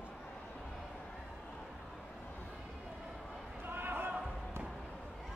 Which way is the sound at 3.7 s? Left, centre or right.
Right.